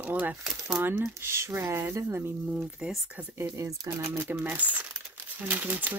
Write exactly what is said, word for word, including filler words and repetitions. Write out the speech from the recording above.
All that fun shred. Let me move this because it is gonna make a mess when I get into it.